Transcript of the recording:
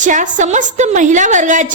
समस्त महिला वर्गाचे.